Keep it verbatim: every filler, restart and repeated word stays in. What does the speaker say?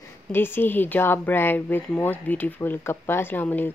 Desi hijab bride with most beautiful couple. Assalamu alaikum.